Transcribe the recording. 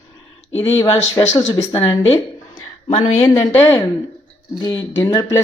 ఇది ఇవాళ స్పెషల్ చూపిస్తానండి. మనం ఏంటంటే ఇది డిన్నర్ ప్లేస్.